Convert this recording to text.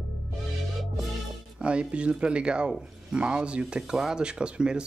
Aí pedindo para ligar o mouse e o teclado, acho que é os primeiros.